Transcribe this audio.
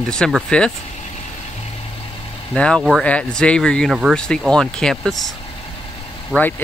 December 5th. Now we're at Xavier University on campus, right